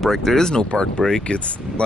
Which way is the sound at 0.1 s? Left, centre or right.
Centre.